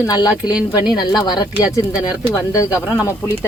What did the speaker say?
நல்லா க்ளீன் பண்ணி நல்லா வரட்டியாச்சு. இந்த நேரத்துக்கு வந்ததுக்கப்புறம் நம்ம புளி.